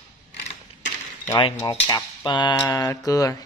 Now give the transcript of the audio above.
Rồi một cặp cưa.